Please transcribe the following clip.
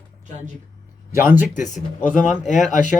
Cancık. Cancık desin. O zaman eğer aşağı